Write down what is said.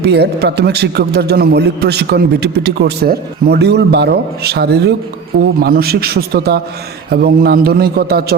B Ed প্রাথমিক শিক্ষকদের জন্য মৌলিক প্রশিক্ষণ বিটিপিটি কোর্সের মডিউল 12 শারীরিক ও মানসিক সুস্থতা এবং নান্দনিকতা।